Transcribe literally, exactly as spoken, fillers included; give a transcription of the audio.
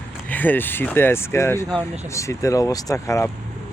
শীতে আজকে শীতের অবস্থা খারাপ।